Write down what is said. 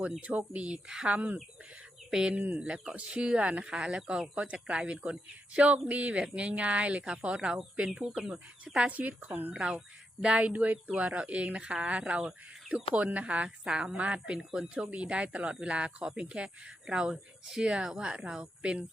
คนโชคดีทำ เป็นแล้วก็เชื่อนะคะ แล้วก็จะกลายเป็นคนโชคดีแบบง่าย ๆ เลยค่ะ เพราะเราเป็นผู้กำหนดชะตาชีวิตของเราได้ด้วยตัวเราเองนะคะ เราทุกคนนะคะสามารถเป็นคนโชคดีได้ตลอดเวลาขอเพียงแค่เราเชื่อว่าเราเป็น